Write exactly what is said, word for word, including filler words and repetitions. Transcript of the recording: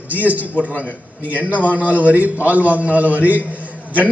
GST போட்டுறாங்க. நீங்கள் என்ன வாங்கினாலும் வரி, பால் வாங்கினாலும் வரி.